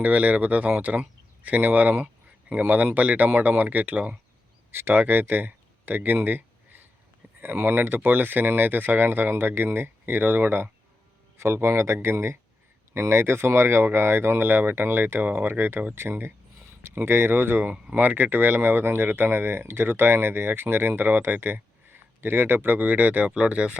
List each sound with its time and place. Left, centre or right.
0.0 s speech: right
4.7 s speech: right
5.3 s a sound: right
7.4 s speech: right
11.3 s speech: right
23.3 s speech: right